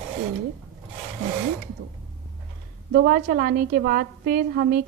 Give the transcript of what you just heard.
1 और ये 2। दो बार चलाने के बाद फिर हमें।